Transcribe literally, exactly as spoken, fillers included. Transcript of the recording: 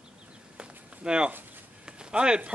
Now, I had